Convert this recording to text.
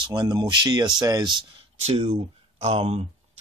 When the Moshiach says to